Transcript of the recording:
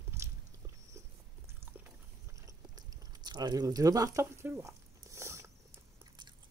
あ、でも十分温まってるわ。